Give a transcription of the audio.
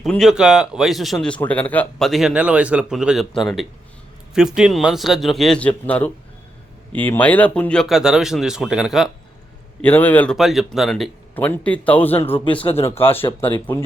పుంజు యొక్క వయసు విషయం తీసుకుంటే కనుక 15 నెలల వయసు గల పుంజుగా చెప్తున్నానండి. 15 మంత్స్గా దీని యొక్క ఏజ్ చెప్తున్నారు. ఈ మైల పుంజు యొక్క ధర విషయం తీసుకుంటే కనుక 20,000 రూపాయలు చెప్తున్నారండి. 20,000 రూపీస్గా దీని యొక్క కాస్ట్ చెప్తున్నారు ఈ పుంజు.